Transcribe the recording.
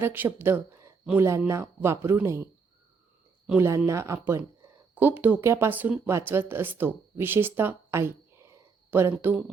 शब्द मुलांना वापरू नये. मुलांना आपण खूप धोक्यापासून वाचवत असतो, विशेषतः आई. परंतु.